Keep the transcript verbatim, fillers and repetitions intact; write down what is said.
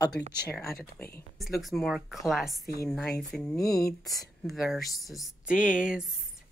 ugly chair out of the way. This looks more classy, nice and neat versus this.